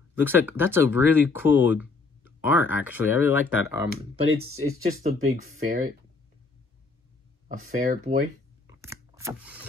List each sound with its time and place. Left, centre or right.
0.2 s speech: centre
3.9 s speech: right
7.8 s speech: right
8.6 s scrape: centre